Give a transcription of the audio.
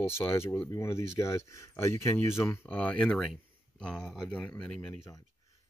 Full size, or whether it be one of these guys, you can use them in the rain. I've done it many, many times.